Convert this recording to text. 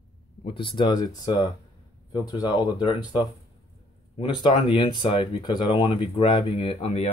What this does, it's filters out all the dirt and stuff. I'm going to start on the inside because I don't want to be grabbing it on the